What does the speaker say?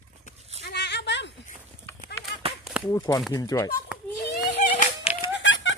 อะไรเอาเบิ้ม อู้ความพิมพ์จ่วย